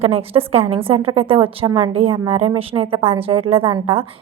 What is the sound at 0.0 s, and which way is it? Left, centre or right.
A woman's voice, right.